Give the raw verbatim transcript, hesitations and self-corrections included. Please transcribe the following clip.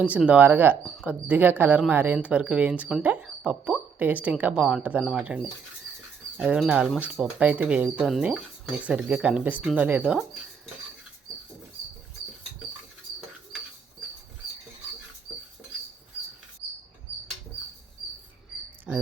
కొంచెం దోరగా కొద్దిగా కలర్ మారేంత వరకు వేయించుకుంటే పప్పు టేస్ట్ ఇంకా బాగుంటుంది అన్నమాట అండి. అదిగోండి, ఆల్మోస్ట్ పప్పు అయితే వేగుతుంది. మీకు సరిగ్గా కనిపిస్తుందో లేదో.